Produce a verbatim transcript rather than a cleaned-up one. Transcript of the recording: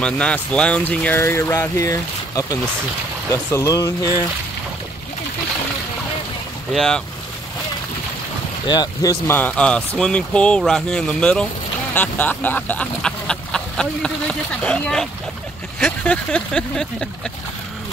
My nice lounging area right here, up in the, the saloon here. You can fish in over here, babe. Yeah. Yeah, here's my uh, swimming pool right here in the middle. Yeah. Oh, you do just a beer.